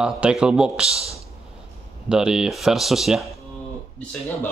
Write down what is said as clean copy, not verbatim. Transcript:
Tackle box dari Versus ya. Desainnya.